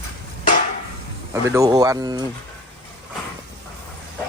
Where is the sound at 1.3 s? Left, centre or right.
Centre.